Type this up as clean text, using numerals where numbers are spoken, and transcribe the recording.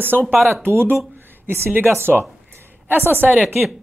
Atenção para tudo e se liga só. Essa série aqui,